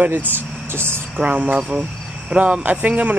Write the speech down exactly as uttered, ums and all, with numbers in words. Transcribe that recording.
But it's just ground level. But um, I think I'm gonna.